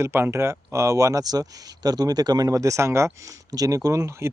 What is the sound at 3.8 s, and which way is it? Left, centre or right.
Speech, right.